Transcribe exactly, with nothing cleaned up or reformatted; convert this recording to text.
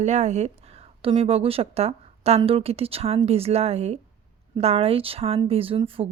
आहेत. तुम्ही बघू शकता तांदूळ किती छान भिजला आहे, डाळही छान भिजून फुग.